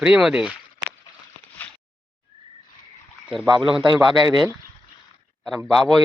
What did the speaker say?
फ्रीमध्ये. तर बाबूला म्हणता मी बाब्याक देईन, कारण बाबो.